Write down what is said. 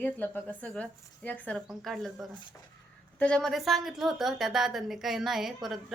घेतलं बघा सगळं, एक्सरा पण काढलं बघा. त्याच्यामध्ये सांगितलं होतं त्या दादांनी काही नाही परत.